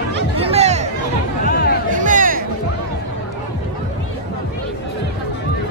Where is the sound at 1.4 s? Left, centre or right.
Left.